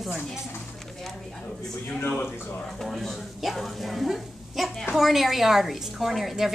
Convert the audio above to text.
Learned this. People, you know what these are. Yep. Mm-hmm. Yep. Coronary arteries. Coronary. They're